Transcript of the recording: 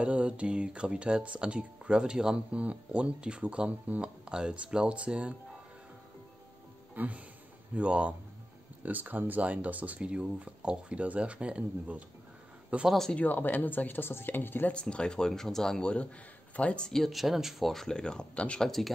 Die Anti-Gravity-Rampen und die Flugrampen als blau zählen. Ja, es kann sein, dass das Video auch wieder sehr schnell enden wird. Bevor das Video aber endet, sage ich das, was ich eigentlich die letzten drei Folgen schon sagen wollte. Falls ihr Challenge-Vorschläge habt, dann schreibt sie gerne.